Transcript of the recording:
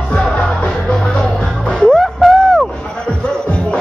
Woohoo!